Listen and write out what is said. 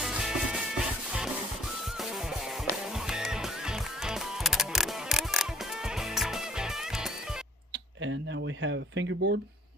And now we have a fingerboard.